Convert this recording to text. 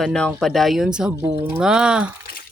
Kanang padayon sa bunga.